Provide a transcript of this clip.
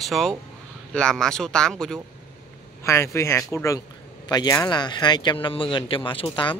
Số là mã số 8 của chú, Hoàng phi hạc của rừng, và giá là 250.000 cho mã số 8.